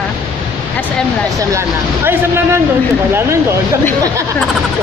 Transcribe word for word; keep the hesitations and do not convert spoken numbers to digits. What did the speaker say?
S M Lanang. S M Lanang. Ay, S M Lanang doon. Diba? Lanang doon.